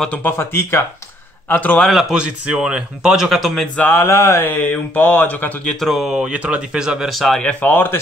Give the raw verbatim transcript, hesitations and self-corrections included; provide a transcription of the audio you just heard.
Fatto un po' fatica a trovare la posizione. Un po' ha giocato mezzala e un po' ha giocato dietro, dietro la difesa avversaria. È forte.